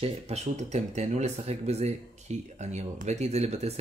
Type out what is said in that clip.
שפשוט אתם תהנו לשחק בזה, כי אני הבאתי את זה לבתי ספר.